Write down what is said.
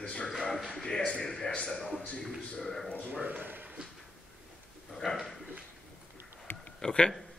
District. They asked me to pass that on to you so that everyone's aware of that. Okay. Okay.